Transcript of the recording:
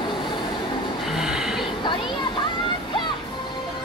ビクトリーアタック。